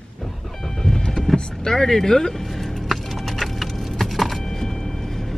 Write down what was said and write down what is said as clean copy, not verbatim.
Start it up.